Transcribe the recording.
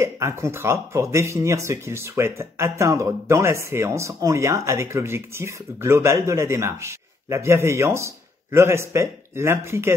Un contrat pour définir ce qu'il souhaite atteindre dans la séance en lien avec l'objectif global de la démarche. La bienveillance, le respect, l'implication.